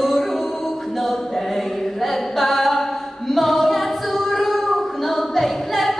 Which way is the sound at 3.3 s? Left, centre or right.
Centre.